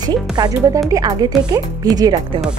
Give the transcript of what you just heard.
কাজু বাদামটি আগে থেকে ভিজিয়ে রাখতে হবে।